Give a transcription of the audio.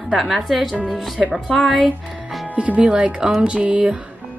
That message, and then you just hit reply. You could be like, OMG.